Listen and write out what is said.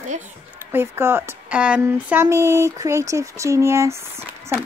We've got Sammy, Creative Genius, something.